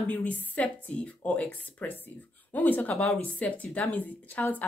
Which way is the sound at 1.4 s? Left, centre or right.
Left.